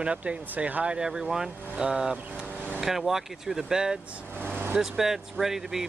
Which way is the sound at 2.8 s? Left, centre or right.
Centre.